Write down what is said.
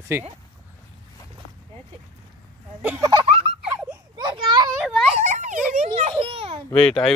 See. Wait, I